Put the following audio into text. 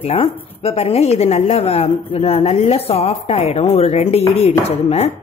இப்போ பாருங்க, இது நல்லா நல்லா சாஃப்ட் ஆகிடும். ஒரு 2 இடி இடிச்சதுமே.